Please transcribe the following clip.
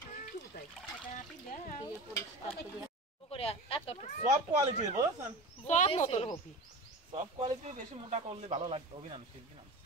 সব কোয়ালিটির বুঝেছেন, সব মতন হবি। সব কোয়ালিটি বেশি মোটা করলে ভালো লাগবে, হবে না, শিখবি না।